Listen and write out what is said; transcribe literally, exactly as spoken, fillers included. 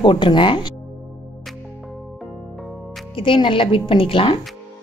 போட்டுருங்க. இதையும் நல்லா பீட் பண்ணிக்கலாம்.